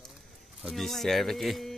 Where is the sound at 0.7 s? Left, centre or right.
Centre.